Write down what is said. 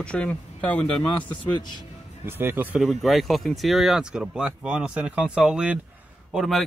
Trim, power window master switch. This vehicle's fitted with grey cloth interior. It's got a black vinyl center console lid, automatic.